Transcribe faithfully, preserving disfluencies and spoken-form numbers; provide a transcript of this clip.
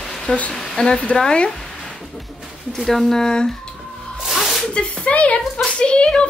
Zo, en even draaien. Moet hij dan... Uh... Als ik een tv heb, dan past hij hier nog.